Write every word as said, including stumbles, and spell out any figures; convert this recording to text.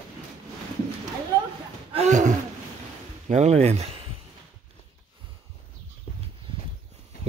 Agárrale bien.